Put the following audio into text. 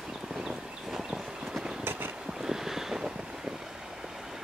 (no speech)